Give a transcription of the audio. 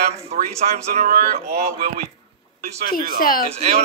Three times in a row, or will we? Please don't do that. Is anyone